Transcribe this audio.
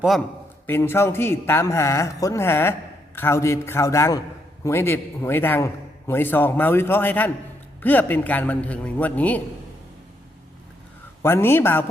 ป้อมเป็นช่องที่ตามหาค้นหาข่าวเด็ดข่าวดัง หวยเด็ดหวยดัง หวยซองมาวิเคราะห์ให้ท่าน เพื่อเป็นการบันเทิงในงวดนี้ วันนี้บ่าว